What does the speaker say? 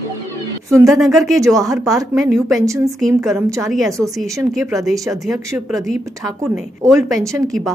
सुंदरनगर के जवाहर पार्क में new pension scheme कर्मचारी एसोसिएशन के प्रदेश अध्यक्ष प्रदीप ठाकुर ने ओल्ड पेंशन की।